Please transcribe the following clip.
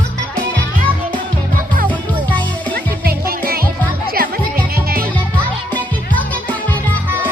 มันสิเป็นยังไงเชือกมันสิเป็นยังไง